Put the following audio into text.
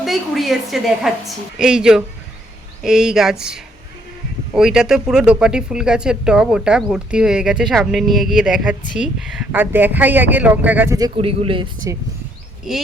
মধ্যেই কুড়ি এসছে, দেখাচ্ছি। এই যে এই গাছ, ওইটা তো পুরো দোপাটি ফুল গাছের টব, ওটা ভর্তি হয়ে গেছে, সামনে নিয়ে গিয়ে দেখাচ্ছি। আর দেখাই আগে লঙ্কা গাছে যে কুড়িগুলো এসছে। এই।